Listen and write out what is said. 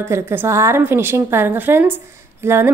இருக்குது. ஸோ ஹாரம் ஃபினிஷிங் பாருங்கள் ஃப்ரெண்ட்ஸ். இதில் வந்து.